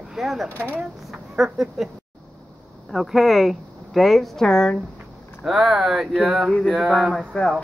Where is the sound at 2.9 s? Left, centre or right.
Centre.